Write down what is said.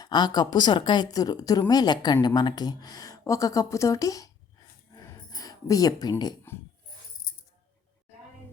ఆ కప్పు సొరకాయ తురుమే లెక్కండి మనకి. ఒక కప్పుతోటి బియ్యపిండి.